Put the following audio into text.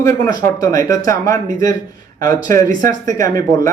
কোনো শর্ত নাই, এটা হচ্ছে আমার নিজের হচ্ছে রিসার্চ থেকে আমি বললাম।